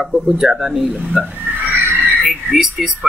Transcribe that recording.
आपको कुछ ज़्यादा नहीं लगता है। एक 20-30।